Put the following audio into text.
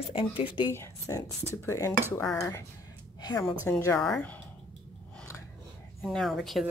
And 50 cents to put into our Hamilton jar. And now the kids